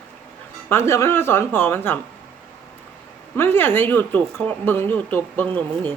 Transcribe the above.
บางเทื่อมันมาสอนพ่อมันซ้ำมันเรียนใน YouTube เขาเบิ่ง YouTube เบิ่งนู่นเบิ่งนี่